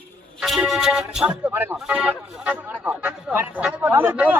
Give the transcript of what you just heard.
வணக்கம் வணக்கம் வணக்கம். வணக்கம்.